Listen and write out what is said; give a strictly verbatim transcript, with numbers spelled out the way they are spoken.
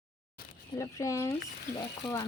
Hello friends, দেখো।